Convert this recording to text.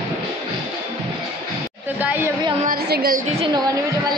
तो गाइस अभी हमारे से गलती से नॉन वेज वाले।